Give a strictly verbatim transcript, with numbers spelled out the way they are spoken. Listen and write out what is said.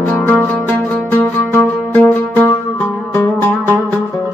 (no speech)